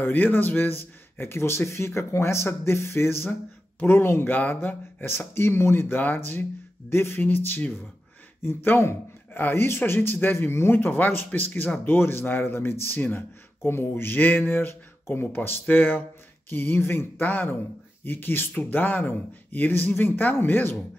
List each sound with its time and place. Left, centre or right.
0.0 s a man's voice: left
4.3 s speech: left